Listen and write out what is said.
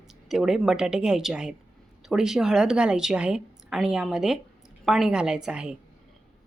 तेवढे बटाटे घ्यायचे आहेत. थोडीशी हळद घालायची आहे आणि यामध्ये पाणी घालायचं आहे.